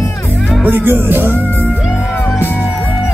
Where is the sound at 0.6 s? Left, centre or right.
Right.